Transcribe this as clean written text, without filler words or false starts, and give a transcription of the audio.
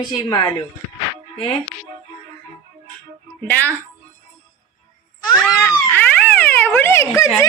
മാലു. ഡാ. വിളി.